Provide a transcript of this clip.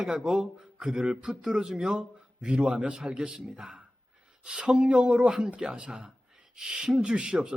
가고 그들을 붙들어주며 위로하며 살겠습니다. 성령으로 함께하사 힘 주시옵소서.